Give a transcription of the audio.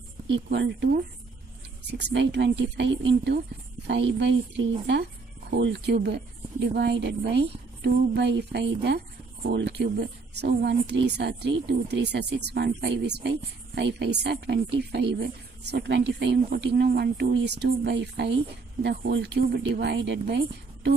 Equal to 6 by 25 into 5 by 3 the whole cube divided by 2 by 5 the whole cube. So 1 3 are 3, 2 3 are 6, 1 5 is 5, 5 5 are 25. So 25 போட்டிங்கன்னா 1 2 is 2 by 5 the whole cube divided by 2.